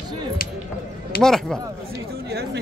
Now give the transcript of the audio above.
مرحبا.